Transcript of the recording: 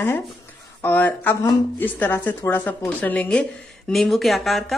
है। और अब हम इस तरह से थोड़ा सा पोर्शन लेंगे नींबू के आकार का।